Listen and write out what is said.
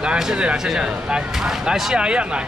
来，谢谢，来，谢谢，来，来下一样来。